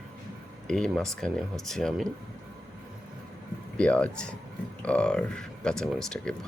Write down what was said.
এই মাঝখানে হচ্ছে আমি পেঁয়াজ আর কাঁচামরিচটাকে।